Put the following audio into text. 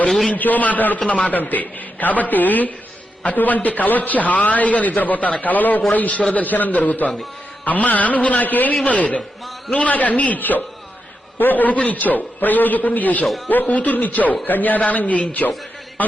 ఎవరి గురించో మాట్లాడుతున్న మాట అంతే. కాబట్టి అటువంటి కలొచ్చి హాయిగా నిద్రపోతాను. కలలో కూడా ఈశ్వర దర్శనం జరుగుతోంది. అమ్మా, నువ్వు నాకేమి ఇవ్వలేదు, నువ్వు నాకు అన్నీ ఇచ్చావు. ఓ కొడుకునిచ్చావు, ప్రయోజకుణ్ణి చేశావు, ఓ కూతుర్నిచ్చావు, కన్యాదానం చేయించావు.